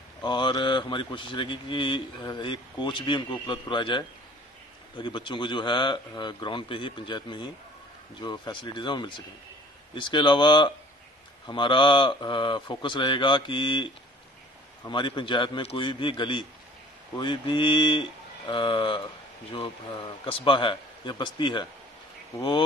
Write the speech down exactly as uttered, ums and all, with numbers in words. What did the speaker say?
और हमारी कोशिश रहेगी कि एक कोच भी उनको उपलब्ध करवाया जाए, ताकि बच्चों को जो है ग्राउंड पे ही, पंचायत में ही जो फैसिलिटीज़ हैं वो मिल सकें। इसके अलावा हमारा फोकस रहेगा कि हमारी पंचायत में कोई भी गली, कोई भी जो कस्बा है या बस्ती है, वो।